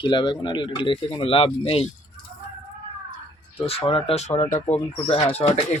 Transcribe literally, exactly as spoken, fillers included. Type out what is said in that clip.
কী লাভ, এখন আর রেখে কোনো লাভ নেই। তো সরাটা সরাটা কম করবে, হ্যাঁ সরাটা।